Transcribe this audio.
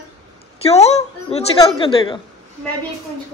क्यों रुचिका को क्यों देगा? मैं भी एक।